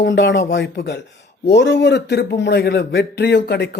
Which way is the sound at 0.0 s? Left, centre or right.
Left.